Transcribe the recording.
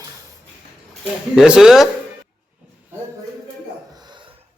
యేసు.